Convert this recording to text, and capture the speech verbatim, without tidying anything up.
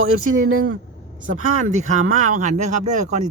FC นิดนึงสะพานที่ขามมาวังหันเด้อครับเด้อก่อน